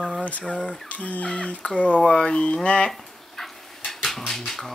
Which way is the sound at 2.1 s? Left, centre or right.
Left.